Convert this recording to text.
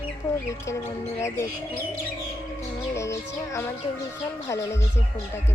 শুভ বিকেল বন্ধুরা, দেখুন কেমন লেগেছে। আমার তো ভীষণ ভালো লেগেছে ফুলটাকে।